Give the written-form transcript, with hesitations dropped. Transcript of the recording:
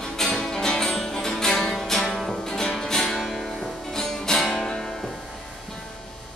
(no speech)